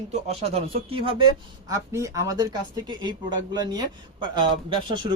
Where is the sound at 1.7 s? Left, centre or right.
Centre.